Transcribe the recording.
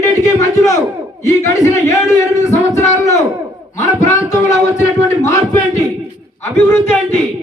రెండింటికి మధ్యలో ఈ గడిచిన 7-8 సంవత్సరాల్లో మన ప్రాంతంలో వచ్చినటువంటి మార్పు ఏంటి, అభివృద్ధి ఏంటి?